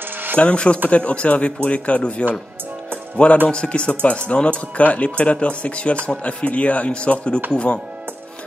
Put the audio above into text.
La même chose peut être observée pour les cas de viol. Voilà donc ce qui se passe. Dans notre cas, les prédateurs sexuels sont affiliés à une sorte de couvent.